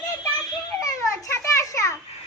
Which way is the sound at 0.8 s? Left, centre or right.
Left.